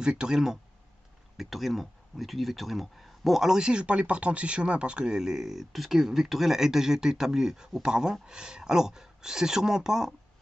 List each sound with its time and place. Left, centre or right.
0.0 s speech: centre
1.3 s speech: centre